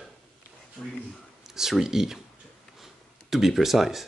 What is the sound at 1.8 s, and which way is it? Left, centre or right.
Speech, centre.